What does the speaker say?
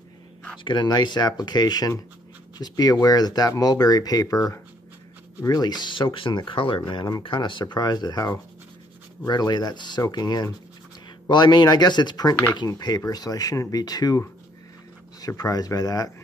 Let's get a nice application. Just be aware that that mulberry paper really soaks in the color, man. I'm kind of surprised at how readily that's soaking in. Well, I mean, I guess it's printmaking paper, so I shouldn't be too surprised by that.